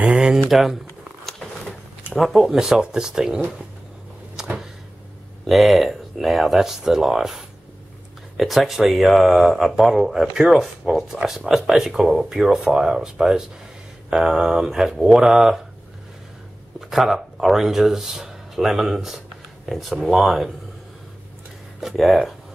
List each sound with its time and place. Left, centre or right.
0.0 s speech: centre
0.5 s speech: centre
2.1 s speech: centre
4.4 s a sound: centre
5.5 s speech: centre
16.9 s speech: centre
21.9 s speech: centre